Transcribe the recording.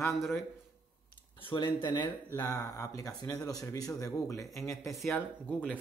Android suelen tener las aplicaciones de los servicios de Google, en especial Google.